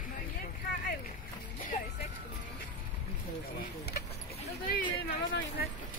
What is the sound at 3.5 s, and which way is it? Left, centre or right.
Speech, left.